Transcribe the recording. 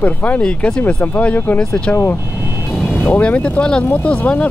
Super fan y casi me estampaba yo con este chavo. Obviamente todas las motos van al